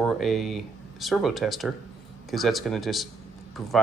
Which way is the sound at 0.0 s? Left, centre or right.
Centre.